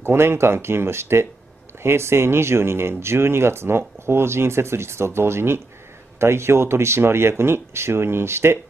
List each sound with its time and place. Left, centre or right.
0.0 s speech: right